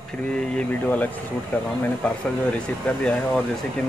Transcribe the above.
फिर भी ये वीडियो अलग से शूट कर रहा हूँ। मैंने पार्सल जो है रिसीव कर दिया है और जैसे कि।